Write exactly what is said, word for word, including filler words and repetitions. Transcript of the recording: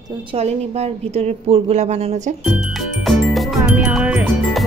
তো চলেন এবার ভিতরের পুরগুলা বানানো যাক। তো আমি আমার।